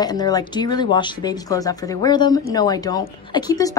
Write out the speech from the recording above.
And they're like, do you really wash the baby clothes after they wear them? No, I don't. I keep this